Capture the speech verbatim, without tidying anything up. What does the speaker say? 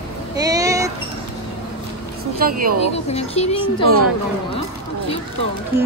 에 진짜 귀여워. 이거 그냥 키링 그런 거야? 아, 귀엽다.